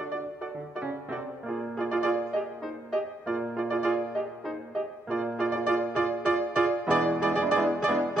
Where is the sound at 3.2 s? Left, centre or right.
Centre.